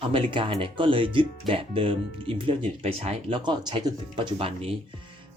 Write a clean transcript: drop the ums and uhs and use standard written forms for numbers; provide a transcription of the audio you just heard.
อเมริกาเนี่ยก็เลยยึดแบบเดิม Imperial Unit ไปใช้ แล้วก็ใช้จนถึงปัจจุบันนี้